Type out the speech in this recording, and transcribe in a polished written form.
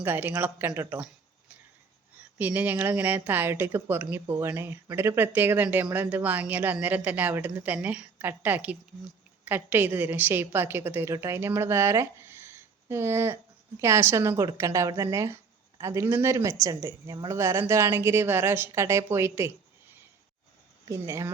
കാര്യങ്ങളൊക്കെ ഉണ്ട് കേട്ടോ. പിന്നെ ഞങ്ങളിങ്ങനെ താഴോട്ടേക്ക് പുറങ്ങി പോവുകയാണ്. ഇവിടെ ഒരു പ്രത്യേകത ഉണ്ട്, നമ്മളെന്ത് വാങ്ങിയാലും അന്നേരം തന്നെ അവിടുന്ന് തന്നെ കട്ട് ചെയ്ത് തരും, ഷേപ്പാക്കിയൊക്കെ തരും കേട്ടോ. അതിന് നമ്മൾ വേറെ ക്യാഷൊന്നും കൊടുക്കണ്ട, അവിടെ തന്നെ അതിൽ നിന്നൊരു മെച്ചമുണ്ട്. നമ്മൾ വേറെ എന്താണെങ്കിൽ വേറെ കടയിൽ പോയിട്ട് പിന്നെ.